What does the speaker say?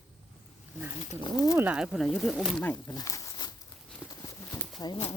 หลายตัวโอ้หลายพุ่นน่ะอยู่ด้วยอมใหม่พุ่นน่ะ ไถมา